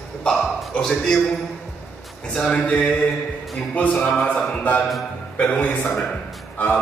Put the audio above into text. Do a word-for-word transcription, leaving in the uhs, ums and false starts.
Epá, objetivo, sinceramente, é impulsionar mais a comunidade pelo Instagram. Ah,